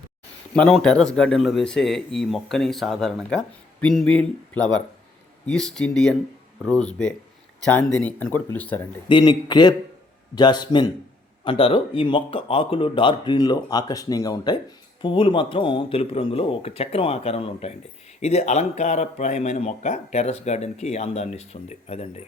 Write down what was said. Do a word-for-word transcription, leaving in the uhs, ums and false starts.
మనం టెర్రస్ గార్డెన్లో వేసే ఈ మొక్కని సాధారణంగా pinwheel flower, East Indian rose bay, Chandini అని కూడా పిలుస్తారండి. దీన్ని క్రేప్ జాస్మిన్ అంటారు. ఈ మొక్క ఆకులు డార్క్ గ్రీన్లో ఆకర్షణీయంగా ఉంటాయి. పువ్వులు మాత్రం తెలుపు రంగులో ఒక చక్రం ఆకారంలో ఉంటాయండి. ఇది అలంకారప్రాయమైన మొక్క, టెర్రస్ గార్డెన్కి అందాన్ని ఇస్తుంది. అదండి.